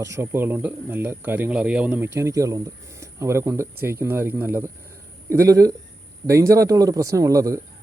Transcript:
വർക്ക്ഷോപ്പുകളുണ്ട്, നല്ല കാര്യങ്ങൾ അറിയാവുന്ന മെക്കാനിക്കുകളുണ്ട്. അവരെ കൊണ്ട് ചെയ്യിക്കുന്നതായിരിക്കും നല്ലത്. ഇതിലൊരു ഡേഞ്ചറായിട്ടുള്ളൊരു പ്രശ്നമുള്ളത്,